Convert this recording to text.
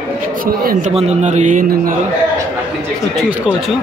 So ఎంతమంది ఉన్నారు, ఏంది ఉన్నారు, సో చూసుకోవచ్చు.